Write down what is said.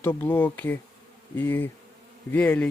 Мотоблоки, і велики.